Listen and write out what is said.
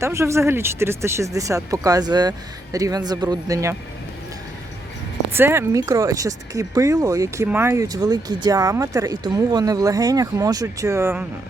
Там вже взагалі 460 показує рівень забруднення. Це мікрочастки пилу, які мають великий діаметр, і тому вони в легенях можуть.